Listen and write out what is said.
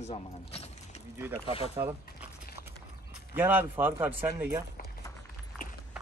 Zamanı. Videoyu da kapatalım. Gel abi Faruk abi sen de gel.